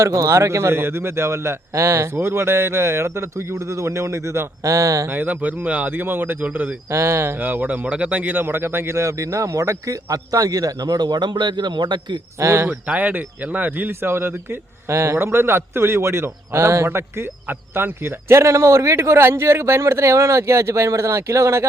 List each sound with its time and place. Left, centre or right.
0.0 s a man's voice: right
5.0 s speech: right
5.9 s speech: right
6.9 s a man's voice: right
12.4 s a man's voice: right
12.8 s a man's voice: right